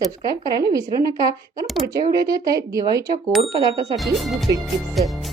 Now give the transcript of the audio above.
Subscribe करायला विसरू नका, कारण पुढच्या व्हिडिओत येत आहे दिवाळीच्या गोड पदार्थासाठी उपीट टिप्स.